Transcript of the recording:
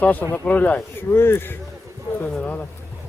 Саша, направляй. Чуєш? Все, не надо.